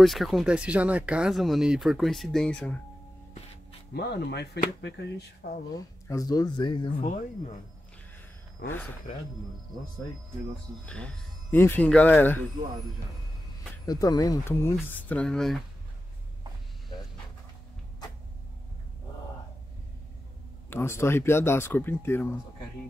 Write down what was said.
Coisa que acontece já na casa, mano, e por coincidência, né? Mano, mas foi depois que a gente falou. As duas vezes, né, mano? Foi, mano. Nossa, credo, mano. Nossa, aí, que negócio. Nossa. Enfim, galera. Tô zoado já. Eu também, mano. Tô muito estranho, velho. Nossa, tô arrepiadaço o corpo inteiro, mano. Só quero ir.